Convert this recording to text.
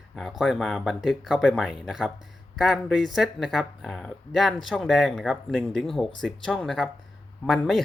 ค่อยมาบันทึกเข้าไปใหม่นะครับ การรีเซ็ตนะครับ ย่านช่องแดงนะครับ1ถึง60 ช่องนะครับ มันไม่